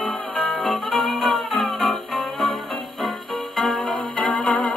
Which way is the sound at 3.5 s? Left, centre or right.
Centre.